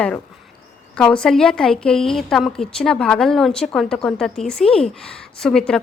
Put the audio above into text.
కౌసల్య, కైకేయి తమకు ఇచ్చిన భాగంలోంచి కొంత కొంత తీసి సుమిత్రకు.